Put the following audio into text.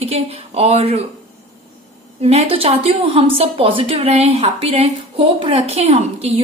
ठीक है। और मैं तो चाहती हूँ हम सब पॉजिटिव रहें, हैप्पी रहें, होप रखें हम कि।